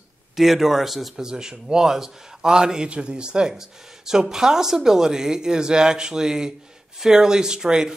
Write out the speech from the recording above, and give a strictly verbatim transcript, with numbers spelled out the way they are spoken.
Diodorus' position was on each of these things. So possibility is actually fairly straightforward.